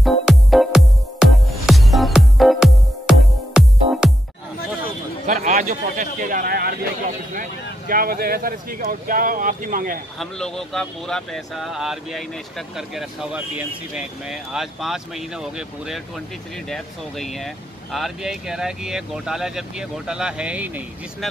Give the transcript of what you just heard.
Sir, आज जो protest किया जा रहा है आरबीआई के ऑफिस में, क्या वजह है सर इसकी और क्या आपकी मांगे हैं? हम लोगों का पूरा पैसा आरबीआई ने स्टक करके रखा हुआ पीएमसी बैंक में। आज 5 महीने हो गए पूरे, 23 डेथ्स हो गई हैं। आरबीआई कह रहा है कि ये घोटाला, जबकि ये घोटाला है ही नहीं। जिसने